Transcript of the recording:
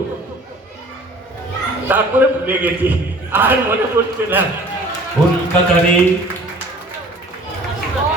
তারপরে ভুলে গেছি, আর মনে পড়ছে না। কলকাতারে।